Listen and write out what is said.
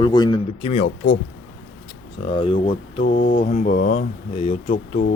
돌고 있는 느낌이 없고, 자, 요것도 한번, 예, 요쪽도.